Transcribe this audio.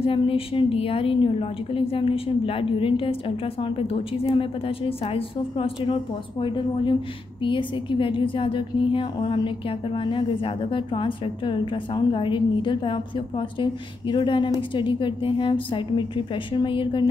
Examination, DRE, neurological examination, blood urine test, ultrasound पे दो चीज़ें हमें पता चली, size of prostate और post voidal volume, PSA की वैल्यूज़ याद रखनी है। और हमने क्या करवाना है, अगर ज़्यादा का transrectal ultrasound guided needle biopsy of prostate, urodynamic study करते हैं, साइटोमेट्री प्रेशर measure करना।